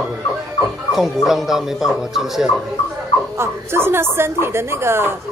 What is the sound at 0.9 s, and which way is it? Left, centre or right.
Speech, centre.